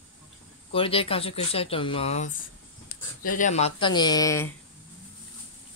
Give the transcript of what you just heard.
これで完食したいと思います。それではまたね。